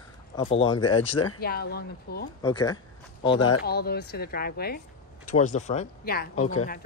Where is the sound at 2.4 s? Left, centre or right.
Centre.